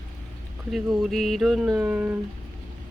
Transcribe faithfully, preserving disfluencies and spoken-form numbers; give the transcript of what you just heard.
그리고 우리 일 호는.